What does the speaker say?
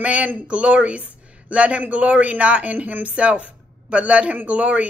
Man glories, let him glory not in himself, but let him glory